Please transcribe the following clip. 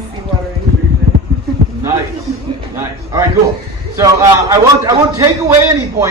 Seawater intrusion. Nice, nice. All right, cool. So I won't take away any points.